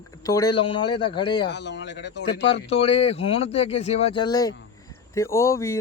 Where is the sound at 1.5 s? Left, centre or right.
Left.